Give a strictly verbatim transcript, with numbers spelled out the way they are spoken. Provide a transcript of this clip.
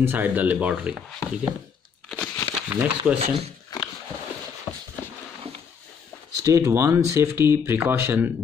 Inside the laboratory. ठीक है, next question, state one safety precaution.